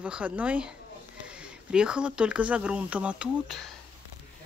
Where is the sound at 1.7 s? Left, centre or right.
Centre.